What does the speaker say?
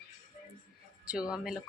જો અમે લોકો.